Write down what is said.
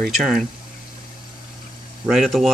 Return right at the